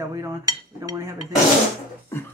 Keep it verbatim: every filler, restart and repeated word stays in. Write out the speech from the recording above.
We don't, we don't wanna have anything.